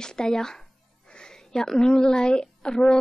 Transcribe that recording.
Ja millainen.